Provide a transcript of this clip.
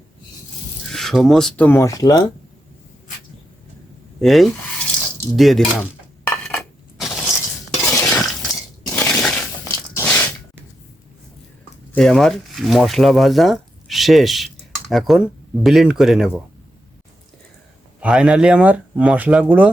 সমস্ত মশলা এই দিয়ে দিলাম। এই আমার মশলা ভাজা শেষ, এখন ব্লেন্ড করে নেব। ফাইনালি আমার মশলাগুলো।